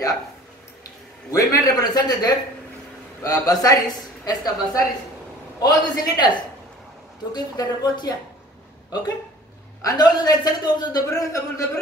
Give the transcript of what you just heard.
Women representative, Basaris, Esther Basaris, all these leaders to give the report here. Okay? And also the executive of the.